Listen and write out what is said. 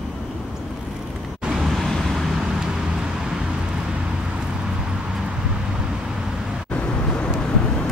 (no speech)